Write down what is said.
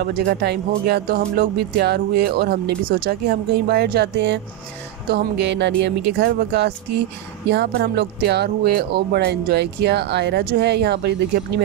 बजे का टाइम हो गया तो हम लोग भी तैयार हुए और हमने भी सोचा कि हम कहीं बाहर जाते हैं। तो हम गए नानी अम्मी के घर वकास की। यहाँ पर हम लोग तैयार हुए और बड़ा एंजॉय किया। आयरा जो है यहाँ पर देखिए अपनी।